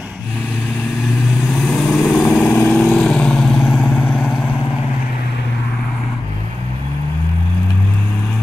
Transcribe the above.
(no speech)